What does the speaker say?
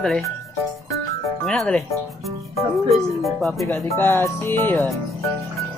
Tele. Enak tele. Habis. Papi gak dikasih ya.